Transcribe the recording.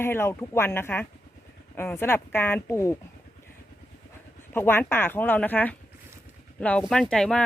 ให้เราทุกวันนะคะ สำหรับการปลูก ผักหวานป่าของเรานะคะ เรามั่นใจว่า